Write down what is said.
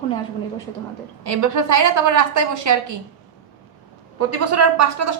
কখনোই আসবো না এই বাসায় তোমাদের। এই ব্যবসা চাই না, তারপর রাস্তায় বসে আর কি। প্রতি বছর আর 5টা 10টা।